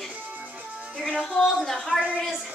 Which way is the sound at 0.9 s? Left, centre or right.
Centre.